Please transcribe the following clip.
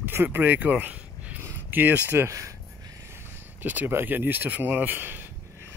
Foot brake or gears to just took a bit of getting used to from what I've